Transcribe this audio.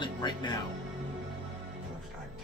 It right now.